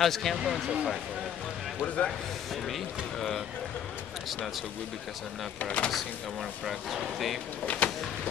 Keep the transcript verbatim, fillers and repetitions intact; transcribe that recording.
How's camp going so far for you? What is that? For me, uh, it's not so good because I'm not practicing. I want to practice with team.